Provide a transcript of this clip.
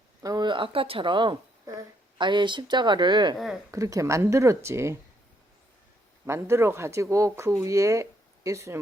아까처럼 아예 십자가를 그렇게 만들었지. 만들어 가지고 그 위에 예수님.